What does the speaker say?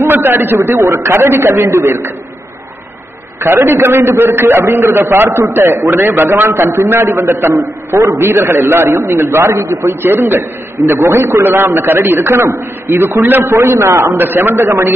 சிம்மத்தை அடிச்சு விட்டு ஒரு கரடி கவிண்டு போயிருக்கு. கரடி கவிண்டு போயிருக்கு அப்படிங்கிறத பார்த்துட்ட உடனே பகவான் தன் பின்னாடி வந்த தன் போர் வீரர்கள் எல்லாரையும், நீங்கள் துவாரகைக்கு போய் சேருங்கள், இந்த குகைக்குள்ளதான் அந்த கரடி இருக்கணும், இதுக்குள்ள போய் நான் அந்த செமந்தக மணி.